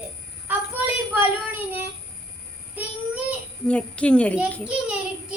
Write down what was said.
അപ്പോൾ ഈ ബലൂണിനെ തിങ്ങി ഞെക്കി ഞെരുക്കി. ഞെക്കി ഞെരുക്കി.